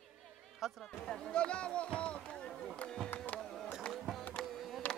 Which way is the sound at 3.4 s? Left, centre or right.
Centre.